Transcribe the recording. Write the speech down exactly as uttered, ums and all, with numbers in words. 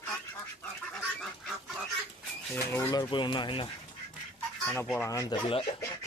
இவங்க உள்ளார போய் ஒன்றும் என்ன பண்ண போகிறாங்கன்னு தெரில.